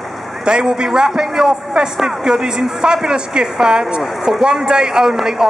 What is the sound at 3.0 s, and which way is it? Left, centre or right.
Speech, right.